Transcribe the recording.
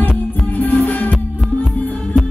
ใจ